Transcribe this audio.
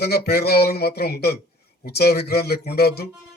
పేరు రావాలని మాత్రం ఉంటుంది. ఉత్సవ విగ్రహం లేకుండా ఉండద్దు.